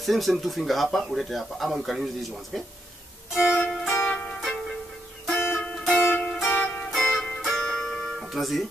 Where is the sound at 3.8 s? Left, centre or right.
Centre.